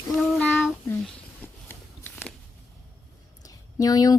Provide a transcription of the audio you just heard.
ยุงลาว ยอยุง